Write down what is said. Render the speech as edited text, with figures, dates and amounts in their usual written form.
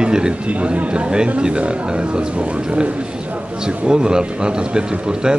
Scegliere il tipo di interventi da svolgere. Secondo, un altro aspetto importante.